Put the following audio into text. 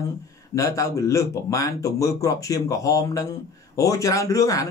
នៅតើវាលើសប្រមាណ ទៅមើលគ្រាប់ឈាមក្រហមហ្នឹង អូ ច្រើនរឿងអា។